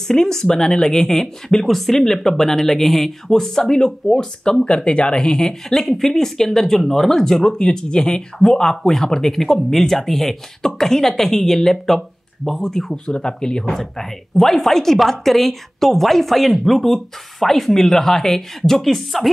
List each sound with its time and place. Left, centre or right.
0.1 s speech: centre
4.6 s speech: left
5.5 s speech: centre
12.9 s speech: centre
13.7 s speech: centre